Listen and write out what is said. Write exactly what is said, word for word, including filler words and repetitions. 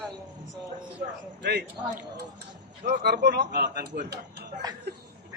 Hey. No, carbon, no? Oh, carbon.